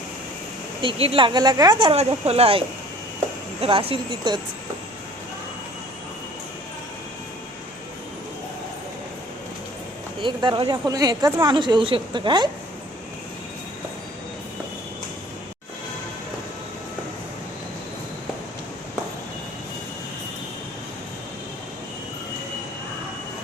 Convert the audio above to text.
Ticket लागला का दरवाजा खोलाय, राहशील तिथंच. एक दरवाजा खोलून एकच माणूस येऊ शकतो काय?